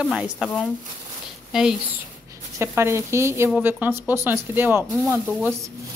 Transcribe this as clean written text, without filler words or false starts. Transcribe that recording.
Mais, tá bom? É isso. Separei aqui e eu vou ver quantas porções que deu, ó. Uma, duas,